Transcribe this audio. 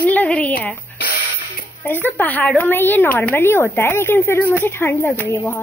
लग रही है। वैसे तो पहाड़ों में ये नॉर्मल ही होता है, लेकिन फिर भी मुझे ठंड लग रही है बहुत।